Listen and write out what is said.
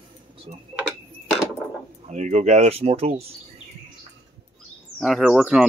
So I need to go gather some more tools. Out here working on